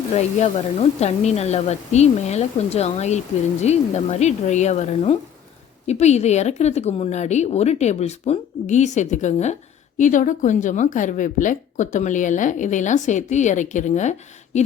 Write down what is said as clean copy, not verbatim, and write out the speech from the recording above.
ட்ரையாக வரணும். தண்ணி நல்லா வற்றி மேலே கொஞ்சம் ஆயில் பிரிஞ்சு இந்த மாதிரி ட்ரையாக வரணும். இப்போ இதை இறக்குறதுக்கு முன்னாடி 1 table spoon key சேர்த்துக்கோங்க. இதோட கொஞ்சமாக கருவேப்பிலை, கொத்தமல்லி இலை இதையெல்லாம் சேர்த்து இறக்கிடுங்க.